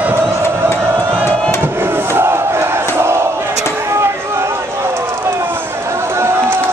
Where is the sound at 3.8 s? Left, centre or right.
Right.